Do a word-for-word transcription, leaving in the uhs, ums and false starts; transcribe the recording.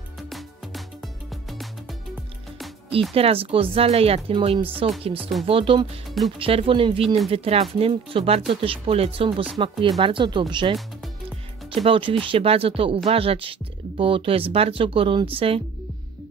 I teraz go zaleję tym moim sokiem z tą wodą lub czerwonym winem wytrawnym, co bardzo też polecam, bo smakuje bardzo dobrze. Trzeba oczywiście bardzo to uważać, bo to jest bardzo gorące.